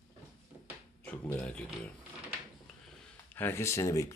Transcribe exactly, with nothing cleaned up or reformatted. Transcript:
Çok merak ediyorum. Herkes seni bekliyor.